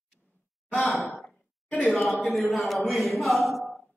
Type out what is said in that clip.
Cái điều nào là nguy hiểm hơn?